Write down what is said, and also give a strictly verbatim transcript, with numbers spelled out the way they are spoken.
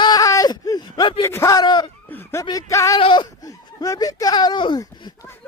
¡Ay! ¡Me picaron! ¡Me picaron! ¡Me picaron!